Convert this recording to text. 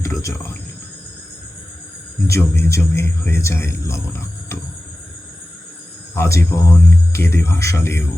জল জমে জমে হয়ে যায় লবণাক্ত। আজীবন কেঁদে ভাসালেও।